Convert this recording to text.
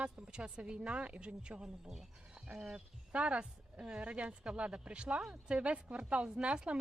Почалася війна і вже нічого не було. Зараз радянська влада прийшла, цей весь квартал знесла.